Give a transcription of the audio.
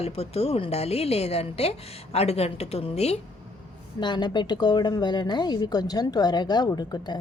కలుపుతూ ఉండాలి, లేదంటే అడుగంటుతుంది. నానబెట్టుకోవడం వలన ఇవి కొంచెం త్వరగా ఉడుకుతాయి.